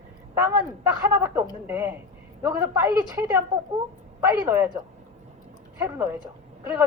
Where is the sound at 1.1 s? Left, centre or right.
Centre.